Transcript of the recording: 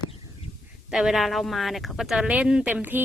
แต่เวลาเรามาเนี่ยเขาก็จะเล่นเต็มที่